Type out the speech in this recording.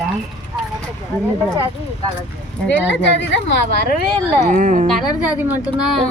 வெள்ளை ஜாதி தான் வரவே இல்லை, கலர் ஜாதி மட்டும்தான்.